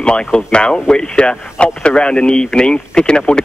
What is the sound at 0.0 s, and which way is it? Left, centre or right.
Speech, centre.